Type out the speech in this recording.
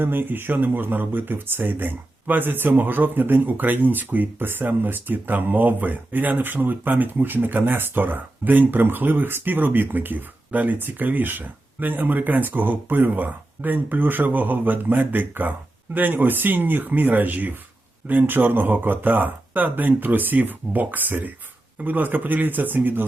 І що не можна робити в цей день. 27 жовтня – День української писемності та мови. Віряни вшановують пам'ять мученика Нестора. День примхливих співробітників. Далі цікавіше. День американського пива. День плюшевого ведмедика. День осінніх міражів. День чорного кота та День трусів боксерів. І, будь ласка, поділіться цим відео.